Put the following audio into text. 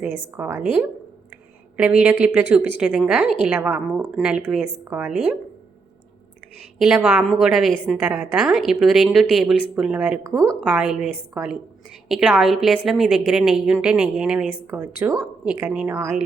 వేసుకోవాలి. ఇక్కడ వీడియో క్లిప్లో చూపించిన విధంగా ఇలా వాము నలిపి వేసుకోవాలి. ఇలా వాము కూడా వేసిన తర్వాత ఇప్పుడు 2 టేబుల్ స్పూన్ల వరకు ఆయిల్ వేసుకోవాలి. ఇక్కడ ఆయిల్ ప్లేస్లో మీ దగ్గర నెయ్యి ఉంటే నెయ్యి అయినా వేసుకోవచ్చు. ఇక్కడ నేను ఆయిల్.